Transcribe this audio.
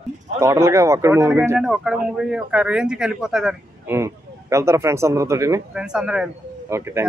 టోటల్గా ఒక్కడు మూవీ ఏంటంటే ఒక్కడ మూవీ ఒక రేంజ్కి వెళ్ళిపోతుంది అని. వెళ్తారా ఫ్రెండ్స్ అందరితో? ఫ్రెండ్స్ అందరూ వెళ్తారు. Okay, thank.